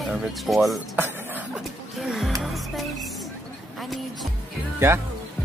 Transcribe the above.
With Paul. क्या?